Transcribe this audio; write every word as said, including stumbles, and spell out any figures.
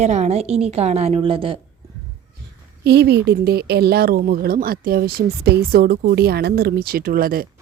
ആണ് ഇനി കാണാനുള്ളത്. ഈ വീടിന്റെ എല്ലാ റൂമുകളും അത്യാവശ്യം സ്പേസോടു കൂടിയാണ് നിർമ്മിച്ചിട്ടുള്ളത്.